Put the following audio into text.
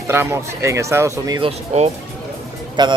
Encontramos en Estados Unidos o Canadá.